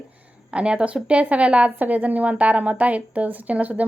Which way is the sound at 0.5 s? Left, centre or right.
Right.